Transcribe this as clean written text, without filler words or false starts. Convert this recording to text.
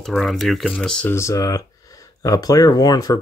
Ron Duke, and this is a player worn for